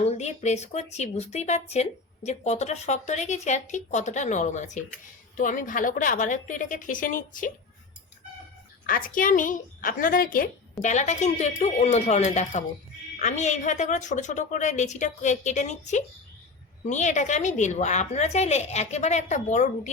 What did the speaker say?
আঙুল দিয়ে প্রেস করছি, বুঝতেই পারছেন যে কতটা শক্ত রেখেছি আর ঠিক কতটা নরম আছে। তো আমি ভালো করে আবার একটু এটাকে ঠেসে নিচ্ছি। আজকে আমি আপনাদেরকে বেলাটা কিন্তু একটু অন্য ধরনের দেখাবো। আমি এইভাবে করে ছোট ছোট করে লেচিটা কেটে নিচ্ছি, নিয়ে এটাকে আমি বেলবো। আর আপনারা চাইলে একেবারে একটা বড় রুটি।